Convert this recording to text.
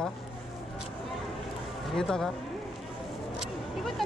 Kita ka? Di ba?